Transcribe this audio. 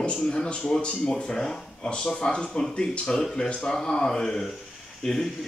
Mogensen, han har scoret 10 mål færre, og så faktisk på en del tredje plads, der har Ellie.